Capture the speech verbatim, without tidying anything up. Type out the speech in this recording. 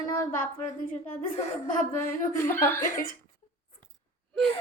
ওর বাপরে দুশো টাকা দিয়েছে, ওর বাপ জানে না ওর মা।